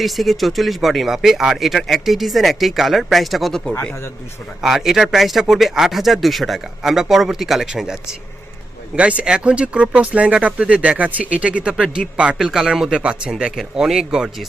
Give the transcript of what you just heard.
30 থেকে 44 বডি মাপে। আর এটার একটাই ডিজাইন, একটাই কালার। প্রাইসটা কত পড়বে? 8200 টাকা। আর এটার প্রাইসটা পড়বে 8200 টাকা। আমরা পরবর্তী কালেকশন যাচ্ছি। গাইস, এখন যে ক্রপ টপস লেহেঙ্গাটা আপনাদের দেখাচ্ছি, এটা কিন্তু আপনার deep purple colour মধ্যে পাচ্ছেন। দেখেন অনেক গর্জিয়াস।